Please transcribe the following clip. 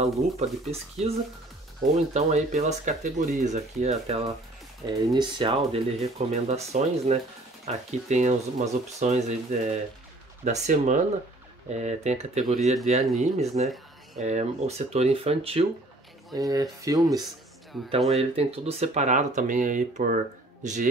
Lupa de pesquisa, ou então aí pelas categorias. Aqui é a tela inicial dele, recomendações, né? Aqui tem umas opções aí da semana, tem a categoria de animes, né? O setor infantil, filmes. Então ele tem tudo separado também aí por